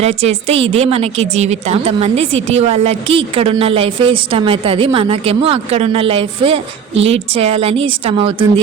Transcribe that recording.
చేస్తే ఇదే మనకి జీవితం. కొంతమంది సిటీ వాళ్ళకి ఇక్కడున్న లైఫే ఇష్టమవుతుంది, మనకేమో అక్కడున్న లైఫ్ లీడ్ చేయాలని ఇష్టం అవుతుంది.